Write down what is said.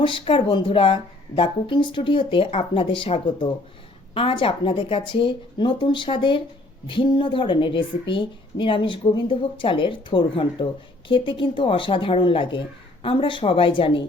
নমস্কার বন্ধুরা, the cooking স্টুডিওতে আপনাদের স্বাগত। আজ আপনাদের কাছে নতুন স্বাদের ভিন্ন ধরনের রেসিপি নিরামিষ গোবিন্দভোগ চালের থোর ঘন্ট। খেতে কিন্তু অসাধারণ লাগে, আমরা সবাই জানি।